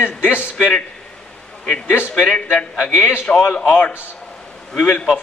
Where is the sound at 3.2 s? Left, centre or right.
Centre.